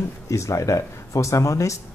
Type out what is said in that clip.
It's like that. For Salmonid,